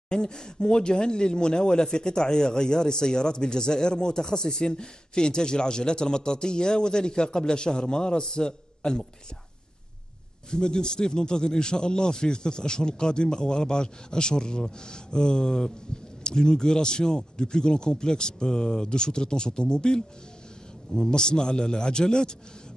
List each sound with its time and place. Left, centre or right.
0.1 s speech: left
10.5 s speech: left